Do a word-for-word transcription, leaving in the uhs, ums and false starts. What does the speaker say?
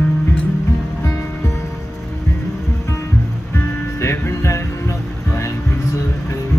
Staring at another blank piece of paper.